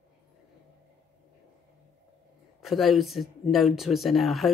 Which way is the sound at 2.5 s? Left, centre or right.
Centre.